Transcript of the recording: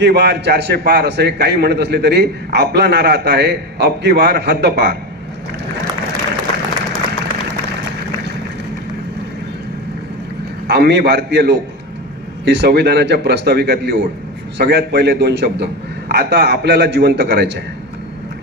की बार 400 पार असे काही म्हणत असले तरी आपला नारा आता आहे, अब की बार हद्द पार. आम्ही भारतीय लोक ही संविधानाच्या प्रस्ताविकातली ओळ, सगळ्यात पहिले दोन शब्द आता आपल्याला जिवंत करायचे आहे.